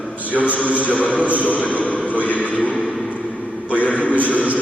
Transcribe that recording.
W związku z działalnością tego projektu pojawiły się różne.